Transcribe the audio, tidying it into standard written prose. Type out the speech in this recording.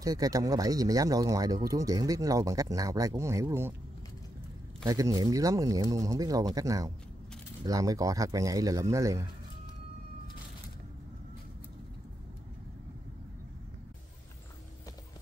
Chứ trong cái bẫy gì mà dám lôi ra ngoài được cô chú anh chị, không biết nó lôi bằng cách nào, đây cũng không hiểu luôn á. Đây kinh nghiệm dữ lắm, kinh nghiệm luôn mà không biết lôi bằng cách nào. Làm cái cọ thật là nhạy là lụm nó liền.